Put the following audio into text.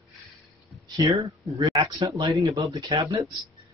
Here, accent lighting above the cabinets.